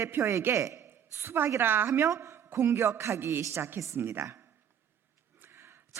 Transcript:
대표에게 수박이라 하며 공격하기 시작했습니다.